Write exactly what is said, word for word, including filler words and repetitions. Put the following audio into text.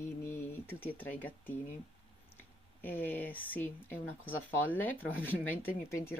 Tutti e tre i gattini. E sì, è una cosa folle, probabilmente mi pentirò.